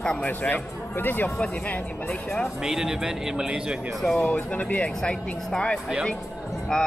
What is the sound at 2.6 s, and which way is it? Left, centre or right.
A man's voice, centre.